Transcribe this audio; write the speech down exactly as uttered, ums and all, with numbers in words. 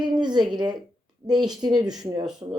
Birinizle ilgili değiştiğini düşünüyorsunuz.